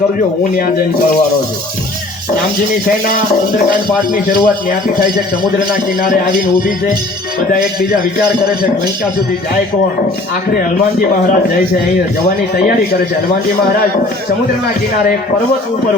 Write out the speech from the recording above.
કરજો, હું ત્યાં જઈને કરવાનો છું. રામજીની સેના સુંદરકાંડ પાઠની શરૂઆત ત્યાંથી થાય છે. સમુદ્રના કિનારે આવીને ઊભી છે. બધા એકબીજા વિચાર કરે છે કે લંકા સુધી જાય કોણ? આખરે હનુમાનજી મહારાજ જાય છે, અહીં જવાની તૈયારી કરે છે. હનુમાનજી મહારાજ સમુદ્રના કિનારે એક પર્વત ઉપર.